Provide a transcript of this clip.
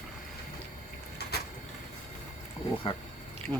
โอ้ คัก